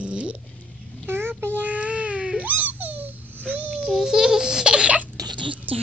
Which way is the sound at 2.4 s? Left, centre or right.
Right.